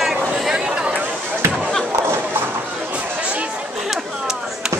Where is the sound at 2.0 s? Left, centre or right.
Right.